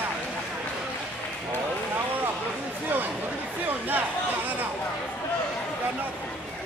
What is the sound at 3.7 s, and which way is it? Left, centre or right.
Chatter, right.